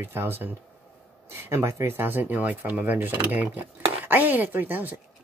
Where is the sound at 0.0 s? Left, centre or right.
Right.